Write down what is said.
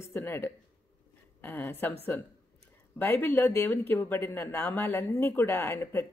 ఇస్తున్నాడు సంసోన్. బైబిల్లో దేవునికి ఇవ్వబడిన నామాలన్నీ కూడా ఆయన.